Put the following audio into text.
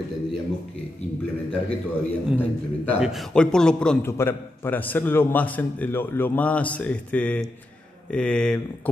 Tendríamos que implementar, que todavía no está implementado. Hoy por lo pronto, para hacerlo lo más.